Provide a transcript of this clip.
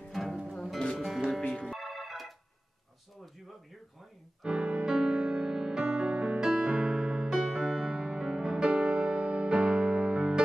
I soloed you up and you're clean.